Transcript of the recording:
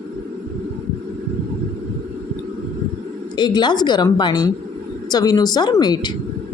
1 glass गरम पाणी, चवीनुसार मीठ.